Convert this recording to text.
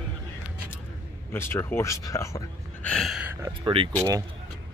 Mr. Horsepower. That's pretty cool.